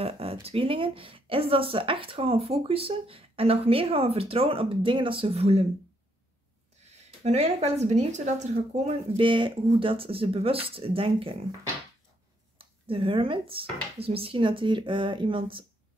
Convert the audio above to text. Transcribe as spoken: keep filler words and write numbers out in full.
uh, tweelingen, is dat ze echt gaan focussen en nog meer gaan vertrouwen op de dingen dat ze voelen. Ik ben nu eigenlijk wel eens benieuwd hoe dat er gaat komen bij hoe dat ze bewust denken. De Hermit. Dus misschien dat hier uh, iemand